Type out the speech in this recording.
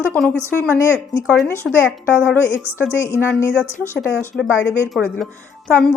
কোনো কিছুই মানে করেনি, শুধু একটা ধরো এক্সট্রা যে ইনার নিয়ে যাচ্ছিলো সেটাই আসলে বাইরে বের করে দিল। তো আমি।